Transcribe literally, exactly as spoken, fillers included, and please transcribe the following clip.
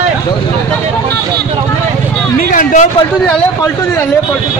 मी काय म्हणतो, पलटू झाले, पलटू झाले, पलटू.